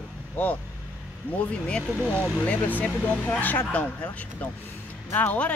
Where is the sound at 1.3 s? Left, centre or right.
Centre.